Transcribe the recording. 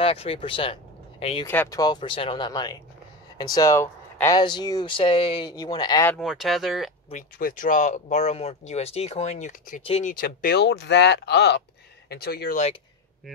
Back 3%, and you kept 12% on that money. And so as you say you want to add more Tether, withdraw, borrow more USDcoin, you can continue to build that up until you're like